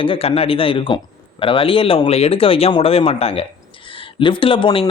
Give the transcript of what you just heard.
கண்ணாடி தான் இருக்கும். வேறு வழியே இல்லை, உங்களை எடுக்க வைக்காம விடவே மாட்டாங்க. லிஃப்ட்டில் போனீங்கன்னா.